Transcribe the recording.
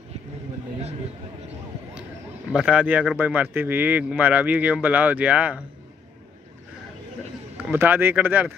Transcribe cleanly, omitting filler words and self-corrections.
बता दिया कर भाई, मारते भी मारा भी गेम भला हो जा। बता दे कड़ जा।